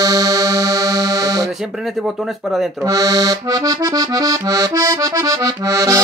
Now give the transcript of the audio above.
Recuerde, siempre en este botón es para adentro.